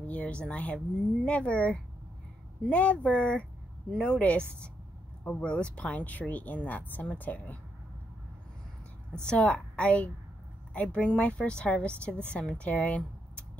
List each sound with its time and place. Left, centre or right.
0.0 s speech: left
9.2 s speech: centre